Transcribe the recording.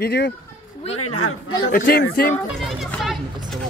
Video? Team.